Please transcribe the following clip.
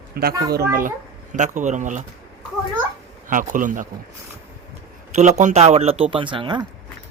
दाखव बरं मला, दाखव बरं मला. खोलून? हा, खोलून दाखव. तुला कोणता आवडला तो पण सांग हा.